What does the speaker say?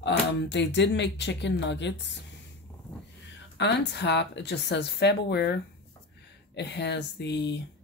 They did make chicken nuggets. On top, it just says Farberware. It has the